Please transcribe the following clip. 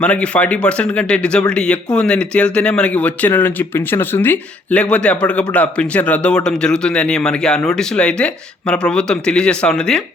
మనకి 40% కంటే డిజబిలిటీ ఎక్కువ ఉందని తేలితేనే మనకి వచ్చే నెల నుంచి పెన్షన్ వస్తుంది. లేకపోతే అప్పటికప్పుడు ఆ పెన్షన్ రద్దు అవ్వటం జరుగుతుంది అని మనకి ఆ నోటీసులు అయితే మన ప్రభుత్వం తెలియజేస్తా ఉన్నది.